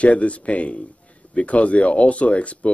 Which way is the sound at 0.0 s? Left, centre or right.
Left.